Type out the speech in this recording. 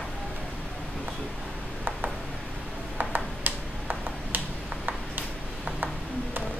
不是。